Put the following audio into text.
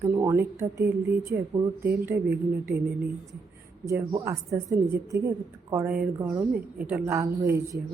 কেন অনেকটা তেল দিয়েছি আর পুরো তেলটাই বেগুনে টেনে নিয়েছে। যে আস্তে আস্তে নিজের থেকে কড়াইয়ের গরমে এটা লাল হয়ে যাবে।